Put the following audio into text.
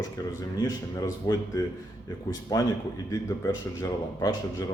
Трошки розумніше, не розводьте якусь паніку, ідіть до першого джерела. Перше джерело.